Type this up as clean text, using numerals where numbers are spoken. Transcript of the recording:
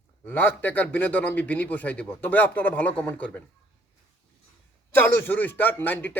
লাখ টাকার বিনোদন আমি বিনি পোষাই দেবো, তবে আপনারা ভালো কমেন্ট করবেন। চালু শুরু স্টার্ট 90।